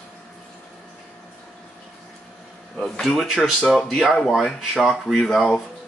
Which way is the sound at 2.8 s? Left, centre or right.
Centre.